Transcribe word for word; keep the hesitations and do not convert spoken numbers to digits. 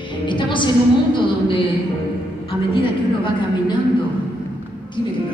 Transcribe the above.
Estamos en un mundo donde a medida que uno va caminando, tiene que